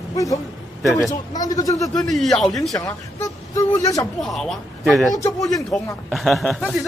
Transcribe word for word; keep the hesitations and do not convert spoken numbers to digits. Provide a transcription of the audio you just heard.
为头对对说，那这个政策对你有影响啊，那对我影响不好啊，对对，我就不认同啊。那你。